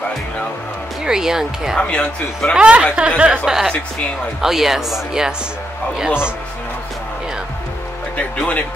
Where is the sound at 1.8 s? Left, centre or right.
Centre.